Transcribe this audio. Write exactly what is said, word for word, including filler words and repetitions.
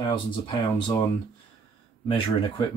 Thousands of pounds on measuring equipment.